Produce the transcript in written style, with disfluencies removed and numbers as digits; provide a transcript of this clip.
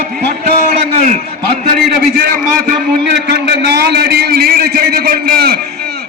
പട്ടാളങ്ങൾ 10 അടിയുടെ വിജയം മാത്രം മുന്നിൽ കണ്ട് 4 അടിയിൽ ലീഡ് ചെയ്തുകൊണ്ട്.